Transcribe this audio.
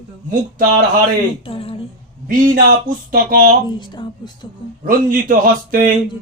মুক্তার হারে, বীণা পুস্তক রঞ্জিত হস্তে।